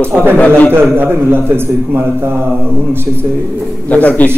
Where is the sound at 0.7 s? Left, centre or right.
Right.